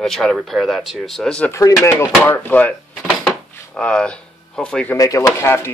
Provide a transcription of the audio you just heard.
Going to try to repair that too. So this is a pretty mangled part, but hopefully you can make it look half